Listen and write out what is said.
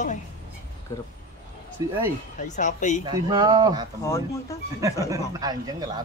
ក្រឹប ស៊ីអី ហើយសល់ពីរ ស៊ីមក ថយមួយទៅស្អីមក អញ្ចឹងកន្លា។